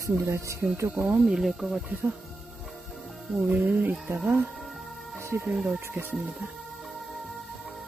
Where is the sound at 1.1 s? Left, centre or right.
Centre.